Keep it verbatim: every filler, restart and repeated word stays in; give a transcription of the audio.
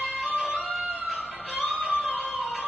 (no speech)